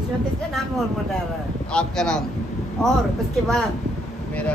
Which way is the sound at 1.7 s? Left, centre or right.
Centre.